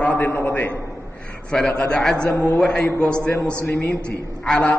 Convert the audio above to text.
Raadi noqdee. Falaqad cazamuu, waxay goosteen muslimiintii calaa.